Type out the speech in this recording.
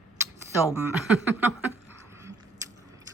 ส้ม